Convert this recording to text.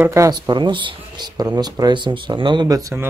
Ir ką, sparnus. Sparnus praeisim su melu, bet su.